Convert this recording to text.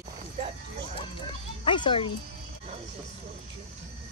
Ay, sorry.